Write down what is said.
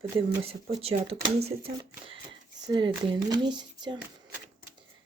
Подивимося початок місяця, середину місяця.